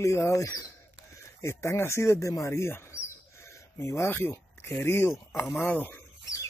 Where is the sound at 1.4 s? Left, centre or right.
Left.